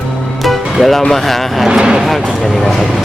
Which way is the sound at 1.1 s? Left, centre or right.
Centre.